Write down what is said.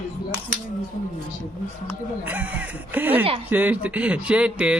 সেই।